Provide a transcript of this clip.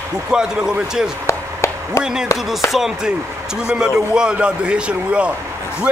We try to make a change. We need to do something to remember the world that the Haitian we are.